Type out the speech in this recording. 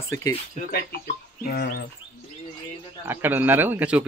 అక్కడ ఉన్నారు, ఇంకా చూపి.